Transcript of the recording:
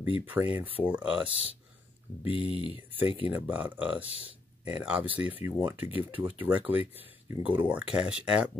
Be praying for us. Be thinking about us. And obviously, if you want to give to us directly, you can go to our Cash App.